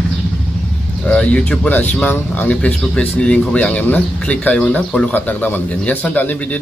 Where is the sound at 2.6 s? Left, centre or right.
Left.